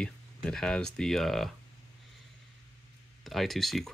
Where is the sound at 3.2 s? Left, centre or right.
Centre.